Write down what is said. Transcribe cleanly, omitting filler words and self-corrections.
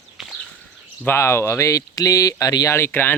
વાવ, હવે એટલી હરિયાળી ક્રાંતિ.